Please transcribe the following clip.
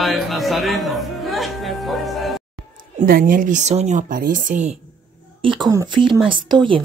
El Nazareno. Daniel Bisogno aparece y confirma: estoy en